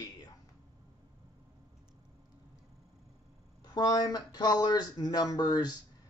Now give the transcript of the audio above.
Prime colors, numbers.